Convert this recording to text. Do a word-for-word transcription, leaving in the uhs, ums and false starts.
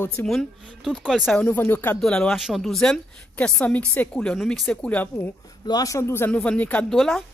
Timoun, tout kòl sa yo nou vann yo kat dola lè w achte yon douzèn, kès san mikse koulè, nou mikse koulè pou ou. Lè w achte yon douzèn, nou vann li kat dola.